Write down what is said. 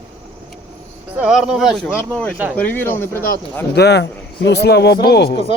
Все, гарного вечора. Гарного вечора. Перевірили, непридатно. Да. Ну слава Богу.